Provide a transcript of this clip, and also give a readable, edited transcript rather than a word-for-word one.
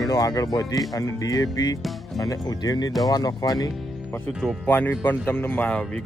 આગળ વધી અને ડીએપી અને ઉદ્યોગની દવા નાખવાની, પછી ચોપવાની પણ તમને.